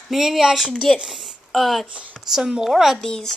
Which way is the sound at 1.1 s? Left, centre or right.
Centre.